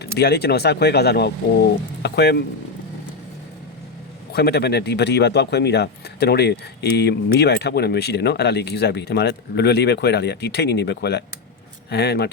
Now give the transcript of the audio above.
ဒီဟာလေးကျွန်တော်စခွဲကားစားတော့ဟိုအခွဲခွဲမတက်ပဲနဲ့ဒီပတိပါသွားခွဲမိတာကျွန်တော်တို့ဒီမီးပါထပ်ပွင့်နေမျိုးရှိတယ်နော်အဲ့ဒါလေးကြီးစားပြီးဒီမှာလည်းလွယ်လွယ်လေးပဲခွဲတာလေးကဒီထိတ်နေနေပဲခွဲလိုက်အဲဒီမှာ။